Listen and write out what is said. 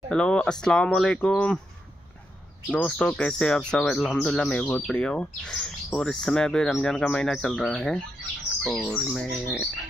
Hello अस्सलाम वालेकुम दोस्तों, कैसे आप सब? अल्हम्दुलिल्लाह मैं बहुत बढ़िया हूँ। और इस समय अभी रमज़ान का महीना चल रहा है और मैं।